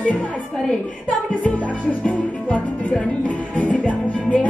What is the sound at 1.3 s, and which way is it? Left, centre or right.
Music, left.